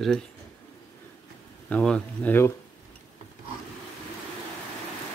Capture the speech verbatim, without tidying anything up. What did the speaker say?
Jawohl, jo.